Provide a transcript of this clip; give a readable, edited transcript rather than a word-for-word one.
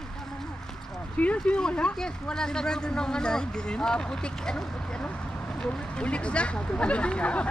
Sino wala? Yes, wala sa group ng ano. Butik, ano, butik, ano? Buliksa?